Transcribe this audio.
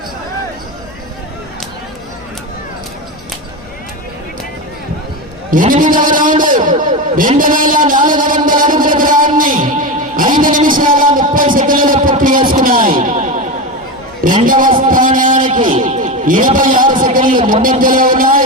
ఎనిమిదవ రౌండ్ 2400 అడుగుల దూరాన్ని 5 నిమిషాల 30 సెకండ్లలో పూర్తి చేసుకున్నాయి. రెండవ స్థానానికి 26 సెకండ్లు ముందంజలో ఉన్నాయి.